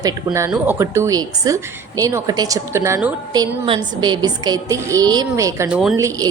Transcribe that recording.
పెట్టుకున్నాను ఒక 2 ఎగ్స్. నేను ఒకటే చెప్తున్నాను, 10 మంత్స్ బేబీస్కి అయితే ఏం వేయకండి, ఓన్లీ.